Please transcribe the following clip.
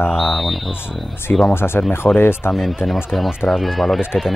Bueno, pues si vamos a ser mejores, también tenemos que demostrar los valores que tenemos.